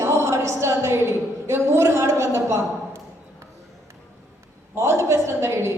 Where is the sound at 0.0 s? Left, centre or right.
Right.